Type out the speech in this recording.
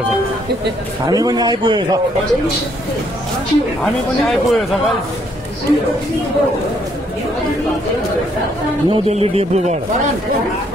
हामी पनि आइपुगेको छ, हामी पनि आइपुगेको छ guys. New Delhi Dibrugarh.